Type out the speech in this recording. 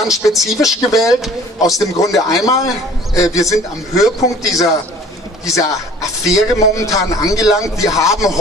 Spezifisch gewählt, aus dem Grunde einmal, wir sind am Höhepunkt dieser Affäre momentan angelangt. Wir haben